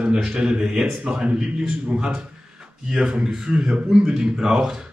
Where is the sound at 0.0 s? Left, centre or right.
Centre.